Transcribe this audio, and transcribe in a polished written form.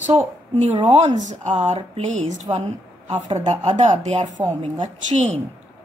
So neurons are placed one after the other, they are forming a chain.